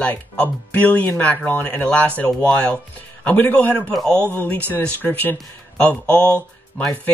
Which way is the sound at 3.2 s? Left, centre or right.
Left.